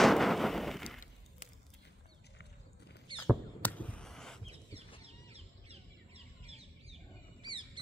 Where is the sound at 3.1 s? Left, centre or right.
Centre.